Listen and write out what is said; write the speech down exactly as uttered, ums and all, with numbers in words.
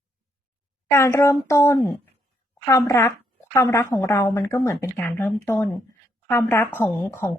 การเริ่มต้น ความรักความรักของเรามันก็เหมือนเป็นการเริ่มต้น ความรักของของ